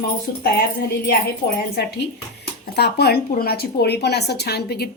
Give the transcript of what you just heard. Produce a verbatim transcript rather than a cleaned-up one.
मऊसूत तयार झालेली आहे पोळ्यांसाठी. आता आपण पुरणाची पोळी पण असं छानपैकी.